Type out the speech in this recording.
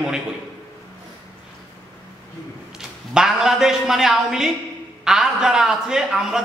মনে করি। বাংলাদেশ মানে আওয়ামী লীগ, আর যারা আছে আমরা।